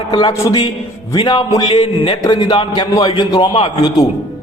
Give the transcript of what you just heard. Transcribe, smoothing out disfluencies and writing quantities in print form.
કલાક સુધી વિના મૂલ્યે નેત્ર નિદાન કેમ્પનું આયોજન કરવામાં આવ્યું હતું.